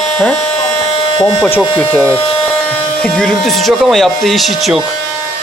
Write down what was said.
He? Pompa çok kötü, evet. Gürültüsü çok ama yaptığı iş hiç yok.